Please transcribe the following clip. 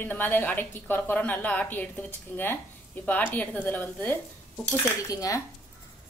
இந்த மாதிரி அடக்கி கொர கொர நல்லா ஆட்டி எடுத்து வச்சுக்கோங்க. இப்போ ஆட்டி எடுத்ததில் வந்து உப்பு சேர்த்திக்குங்க.